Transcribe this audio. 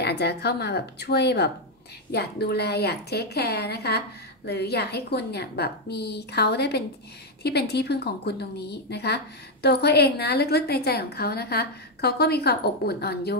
อาจจะเข้ามาแบบช่วยแบบอยากดูแลอยาก take care นะคะ หรืออยากให้คุณเนี่ยแบบมีเขาได้เป็นที่พึ่งของคุณตรงนี้นะคะ ตัวเขาเองนะลึกๆในใจของเขานะคะ เขาก็มีความอบอุ่นอ่อนโย